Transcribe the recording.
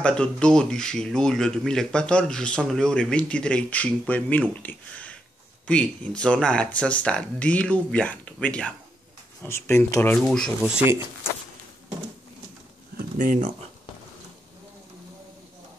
Sabato 12 luglio 2014, sono le ore 23:05 minuti. Qui in zona Azza sta diluviando. Vediamo. Ho spento la luce così almeno.